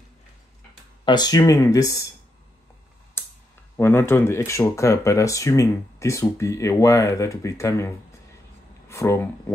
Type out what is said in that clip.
Assuming this, we're not on the actual car, but assuming this will be a wire that will be coming from